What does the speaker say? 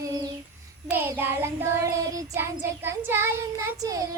വേതാളം തോളേറി ചാഞ്ചക്കം ചായുന്ന.